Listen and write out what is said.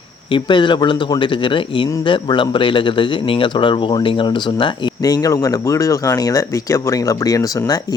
இப்போ இதில் விழுந்து கொண்டிருக்கிற இந்த விளம்பர இலக்கத்துக்கு நீங்கள் தொடர்பு கொண்டீங்கன்னு சொன்னால், நீங்கள் உங்கள் வீடுகள் காணிகளை விற்க போகிறீங்க அப்படின்னு சொன்னால்.